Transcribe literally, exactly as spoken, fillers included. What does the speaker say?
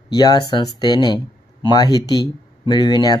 या संस्थेने माहिती मिळविण्याचा.